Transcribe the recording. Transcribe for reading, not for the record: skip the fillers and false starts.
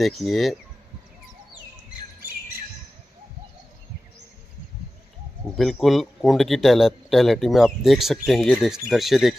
देखिए, बिल्कुल कुंड की तलहटी में आप देख सकते हैं। ये दृश्य देखिए।